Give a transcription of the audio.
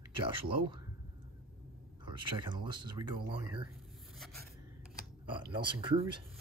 Josh Lowe. I'm just checking the list as we go along here. Nelson Cruz.